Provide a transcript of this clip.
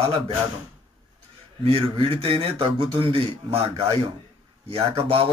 భేదం. మీరు వీడితేనే తగ్గుతుంది మా గాయం. ఏకభావ.